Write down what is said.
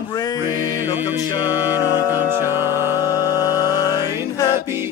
Rain or come shine, or come shine, happy.